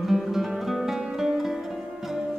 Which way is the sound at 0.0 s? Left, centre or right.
Centre.